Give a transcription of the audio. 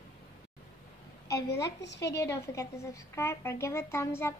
If you like this video, don't forget to subscribe or give a thumbs up.